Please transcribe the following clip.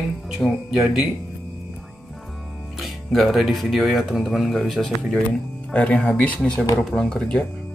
Jadi nggak ada di video ya teman-teman, nggak bisa saya videoin. Airnya habis, ini saya baru pulang kerja.